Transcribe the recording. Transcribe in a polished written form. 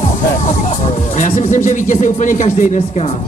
A já si myslím, že vítěz je úplně každý dneska.